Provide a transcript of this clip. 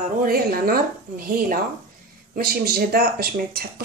ضروري على نار مهيله ماشي مجهده باش ما يتحرقوش.